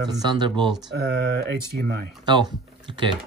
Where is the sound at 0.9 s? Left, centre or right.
Right.